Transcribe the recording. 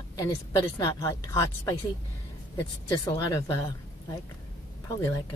And it's not like hot spicy. It's just a lot of like probably like.